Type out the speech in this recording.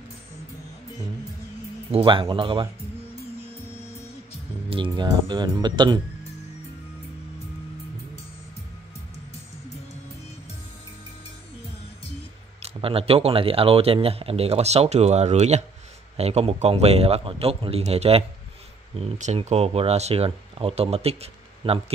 Bu vàng của nó các bác. Nhìn bên mình mới tinh. Các bác nào chốt con này thì alo cho em nha, em để các bác 6,5 triệu nha. Em có một con về, bác nào chốt liên hệ cho em. Seiko Precision Automatic 5 kg.